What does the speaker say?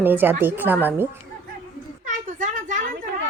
যা দেখলাম আমি।